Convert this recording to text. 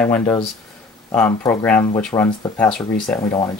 Windows program, which runs the password reset, and we don't want to